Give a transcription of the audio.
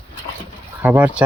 খাবার।